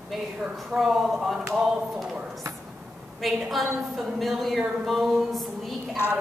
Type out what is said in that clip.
Made her crawl on all fours, made unfamiliar moans leak out.